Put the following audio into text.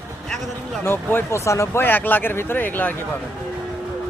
90, 95, 1 লাখের ভিতরে এগুলো আর কি পাবেন।